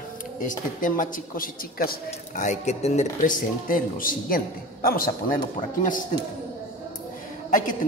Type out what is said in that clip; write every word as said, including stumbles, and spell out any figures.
Este tema, chicos y chicas, hay que tener presente lo siguiente. Vamos a ponerlo por aquí, mi asistente. Hay que tener